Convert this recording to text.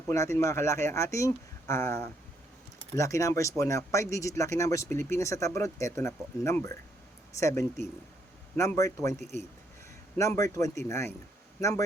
Po natin, mga kalaki, ang ating lucky numbers po na 5-digit lucky numbers Pilipinas at abroad. Ito na po, number 17, number 28, number 29, number